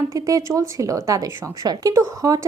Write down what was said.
শান্তিতে চলছিল তাদের সংসার। কিন্তু হঠাৎ।